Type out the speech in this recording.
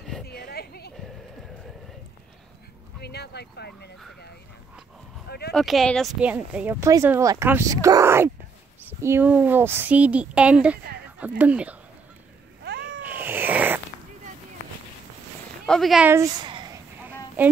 See it, I mean, not like 5 minutes ago, you know. Oh, don't Okay, that's the end of the video. Please leave a like, comment, subscribe. You will see the end of the middle. Hope you guys.